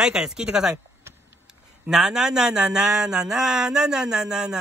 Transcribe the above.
ないかです。聞いてください。7777777。